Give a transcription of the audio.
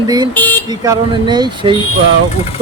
দিন কি কারণে নেই সেই উত্তর।